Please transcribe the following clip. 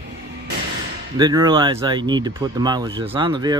Didn't realize I need to put the mileage that's on the vehicle.